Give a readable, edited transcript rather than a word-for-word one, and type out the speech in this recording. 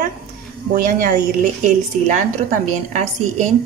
Voy a añadirle el cilantro también así en